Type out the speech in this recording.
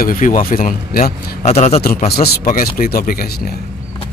WiFi, WiFi teman ya. Rata-rata drone brushless pakai seperti itu aplikasinya.